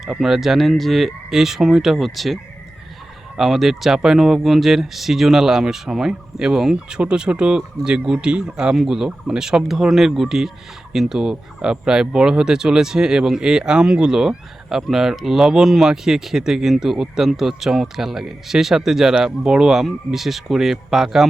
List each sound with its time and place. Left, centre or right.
0.2 s speech: centre